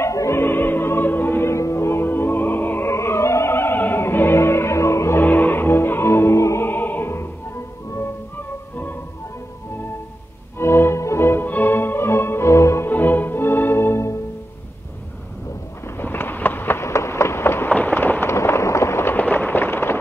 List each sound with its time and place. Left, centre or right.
0.0 s music: left
0.4 s music: left
1.5 s music: left
5.2 s music: left
6.7 s opera: left
10.6 s music: left
12.9 s music: left
16.0 s a sound: left
17.6 s a sound: left
19.1 s fireworks: left